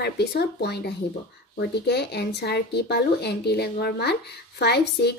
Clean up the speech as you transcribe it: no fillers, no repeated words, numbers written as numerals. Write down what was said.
পিছত পইণ্ট আহিব। গতিকে এনচাৰ কি পালোঁ? এণ্টি লেগৰ মান 5 6।